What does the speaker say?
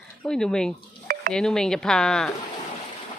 อุ้ยหนูเมงเดี๋ยวหนูเมงจะพา